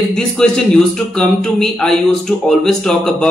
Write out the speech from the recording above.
If this question used to come to me, I used to always talk about